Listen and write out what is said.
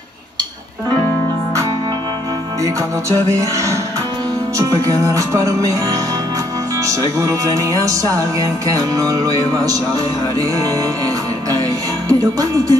Y cuando te vi, supe que no eras para mí. Seguro tenías a alguien que no lo ibas a dejar ir. Ey. Pero cuando te